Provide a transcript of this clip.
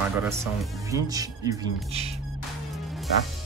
Agora são 20 e 20, tá?